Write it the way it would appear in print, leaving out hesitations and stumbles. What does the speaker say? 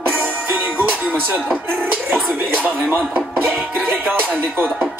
فيني قول ديما شادة فلوس بيك باغي مانطا كريدي كارت عندي كودا.